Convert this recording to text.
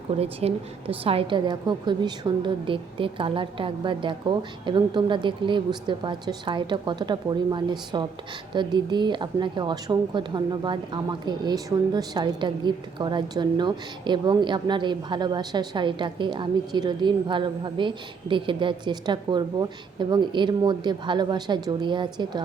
করেছেন। তো শাড়িটা দেখো, খুবই সুন্দর দেখতে, কালারটা একবার দেখো এবং তোমরা দেখলেই বুঝতে পারছো শাড়িটা কতটা পরিমাণে সফট। তো দিদি, আপনাকে অসংখ্য ধন্যবাদ আমাকে এই সুন্দর শাড়িটা গিফট করার জন্য এবং আপনার এই ভালোবাসার শাড়িটাকে আমি চিরদিন ভালোভাবে রেখে দেওয়ার চেষ্টা করব এবং এর মধ্যে ভালোবাসা জড়িয়ে আছে। তো।